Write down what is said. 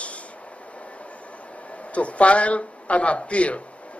To file an appeal.